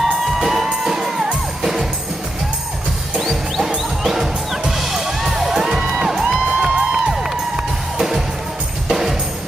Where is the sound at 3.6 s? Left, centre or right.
Centre.